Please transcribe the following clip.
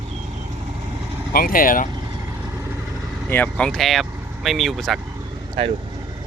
ของแท้เนาะ นี่ครับของแท้ครับไม่มีอุปสรรคใช่ดู